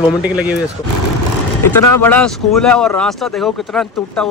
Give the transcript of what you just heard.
Vomiting लगी हुई है इसको। इतना बड़ा स्कूल है और रास्ता देखो कितना टूटा।